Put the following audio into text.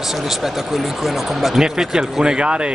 Rispetto a quello in cui hanno combattuto. In effetti alcune gare